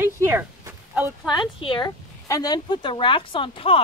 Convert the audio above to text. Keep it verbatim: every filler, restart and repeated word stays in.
Right here. I would plant here and then put the racks on top.